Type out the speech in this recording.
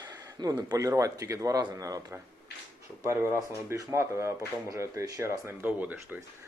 Ну, не полірувати тільки два рази, наверное, треба. Щоб перший раз воно більш матове, а потім вже ти ще раз ним доводиш. Тобто.